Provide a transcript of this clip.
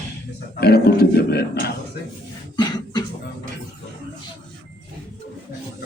এটা করতে দেবেন না।